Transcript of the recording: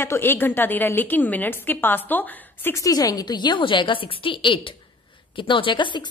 तो 1 घंटा दे रहा है, लेकिन मिनट्स के पास तो 60 जाएंगी, तो ये हो जाएगा 68। कितना हो जाएगा?